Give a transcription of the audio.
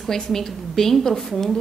Conhecimento bem profundo.